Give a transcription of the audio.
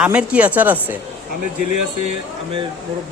আমের কি আচার আছে? আমের জেলি আছে, আমের মোরব্বা।